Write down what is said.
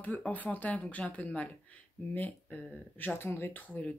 Un peu enfantin, donc j'ai un peu de mal. Mais j'attendrai de trouver le